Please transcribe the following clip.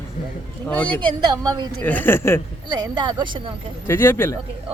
നിങ്ങളില്ലെങ്കിൽ എന്താ അമ്മ മീറ്റിംഗ് അല്ലേ? എന്താ ആഘോഷം നമുക്ക്? ചേച്ചി ഹാപ്പി അല്ലേ? ഓക്കെ.